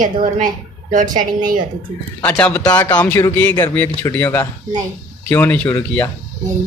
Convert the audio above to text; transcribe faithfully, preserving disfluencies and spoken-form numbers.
के दौर में लोड शेडिंग नहीं होती थी। अच्छा बता, काम शुरू किए गर्मियों की छुट्टियों का? नहीं। क्यों नहीं शुरू किया? मेरी।